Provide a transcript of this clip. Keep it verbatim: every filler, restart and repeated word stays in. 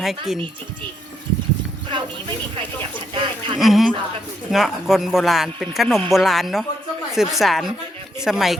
ให้กิน จริงๆคราวนี้ไม่มีใครขยับฉันได้ อือฮึ เนาะคนโบราณเป็นขนมโบราณเนาะสืบสานสมัย